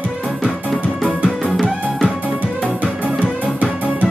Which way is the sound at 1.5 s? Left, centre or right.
Centre.